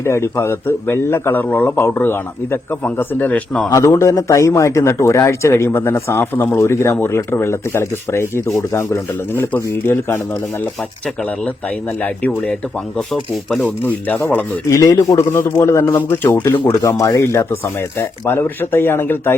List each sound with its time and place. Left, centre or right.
0.0 s a man's voice: left
3.7 s a man's voice: left
14.7 s a man's voice: left
16.8 s speech: left
18.3 s a man's voice: left